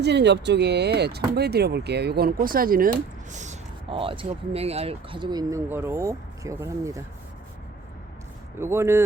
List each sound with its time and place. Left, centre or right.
0.0 s speech: right; by 7.0 s centre
8.5 s speech: centre